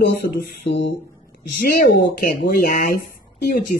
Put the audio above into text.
Grosso do Sul, GO, que é Goiás, e o de